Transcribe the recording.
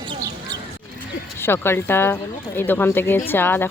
সকালটা এই দোকান থেকে চা।